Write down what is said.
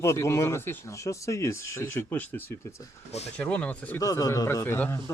Світло зараз є чи нема? Щас це є, счётчик, бачите, світиться. От, а червоним оце світиться, це працює, да?